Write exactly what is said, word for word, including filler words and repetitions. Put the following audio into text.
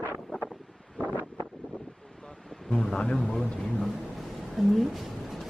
오늘 라면 먹은 적 있나? 아니.